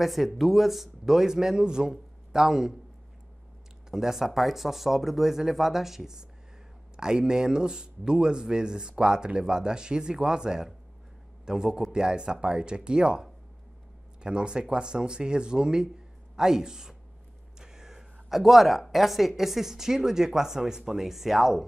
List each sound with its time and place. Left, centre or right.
0.0 s speech: centre
3.9 s speech: centre